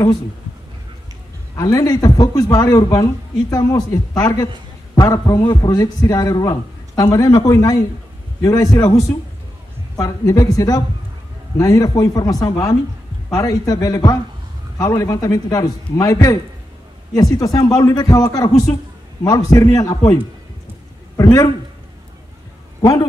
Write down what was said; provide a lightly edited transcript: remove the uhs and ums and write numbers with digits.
Husu. Aleinde ita fokus ba área urbanu, ita mós iha target para promove projetu sira área rurál. Tanba ne'e mak ohin na'in liurai sira husu, para ne'ebé ke seidauk, na'in hira fó informasaun ba ami, para ita bele bá halo levantamentu dadus. Maibé, iha situasaun balu ne'ebé ke ha'u hakarak husu maluk sira-nian apoiu. Primeiru, kuandu